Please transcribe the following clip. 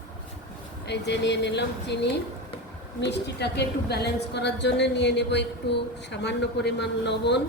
এই যে নিয়ে নিলাম চিনি। মিষ্টিটাকে একটু ব্যালেন্স করার জন্য নিয়ে নেব একটু সামান্য পরিমাণ লবণ।